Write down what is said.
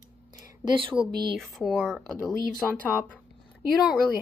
This will be for the leaves on top. You don't really